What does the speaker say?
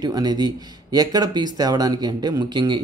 అనేది ఎక్కడ పీస్ తేవడానికి అంటే ముఖ్యంగా.